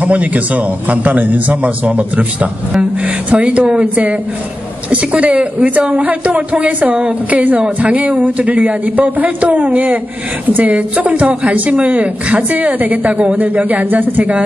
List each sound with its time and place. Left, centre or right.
0.0 s a woman's voice: right